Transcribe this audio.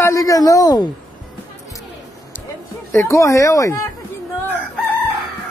Liga não. Ele correu, hein? De novo.